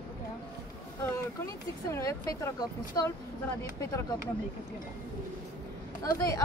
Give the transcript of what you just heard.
Konjic se imenuje Petrokopni stolp zaradi petrokopne oblike grba. No, zdaj,